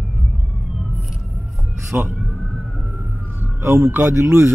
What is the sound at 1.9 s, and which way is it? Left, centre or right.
Speech, right.